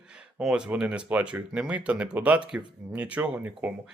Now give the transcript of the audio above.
Ось вони не сплачують ні мита, ні податків, нічого нікому.